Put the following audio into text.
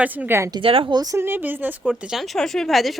Guarantee. যারা wholesale নিয়ে business করতে চান, সরাসরি ভাইদের।